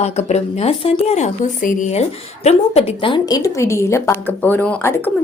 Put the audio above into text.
பார்க்க போகிறோம்னா Sandhya Rahu serial promo பற்றி தான் இந்த வீடியோவில் பார்க்க போகிறோம். அதுக்கு